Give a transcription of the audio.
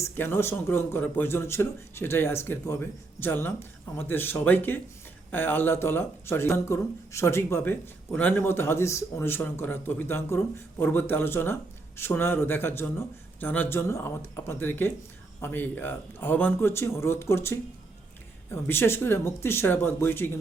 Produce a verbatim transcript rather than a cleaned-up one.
কেন সংগ্রহণ করার প্রয়োজন ছিল সেটাই আজকের পর্বে জানলাম। আমাদের সবাইকে আল্লাহ তাআলা সঠিক দান করুন, সঠিকভাবে কোরআনের মতো হাদিস অনুসরণ করার তৌফিক দান করুন। পরবর্তী আলোচনা শোনার ও দেখার জন্য, জানার জন্য আপনাদেরকে আমি আহ্বান করছি, অনুরোধ করছি। এবং বিশেষ করে মুক্তির সেরাপথ বইটি কিন্তু।